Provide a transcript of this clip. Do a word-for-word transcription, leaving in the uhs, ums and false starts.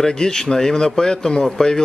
Трагично. Именно поэтому появился.